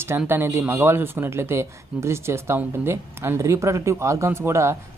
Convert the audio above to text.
Strength అనేది మగవాళ్ళు చూసుకున్నట్లయితే ఇంక్రీజ్ చేస్తూ ఉంటుంది. And reproductive organs కూడా.